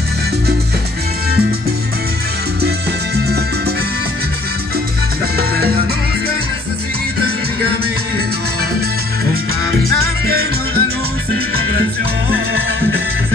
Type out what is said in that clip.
Dame la luz que necesito en mi camino, un caminar lleno de luz y comprensión.